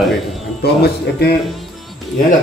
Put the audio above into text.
तःमछि अथे हें